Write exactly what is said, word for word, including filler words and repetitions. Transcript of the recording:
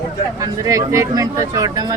అందరూ ఎక్సైట్మెంట్తో చూడడం.